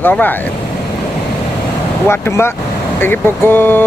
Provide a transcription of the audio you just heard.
Alright. Wademak ini pukul.